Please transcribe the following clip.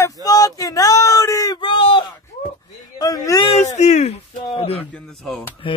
Fucking Audi, bro! I missed you. Back in this hole.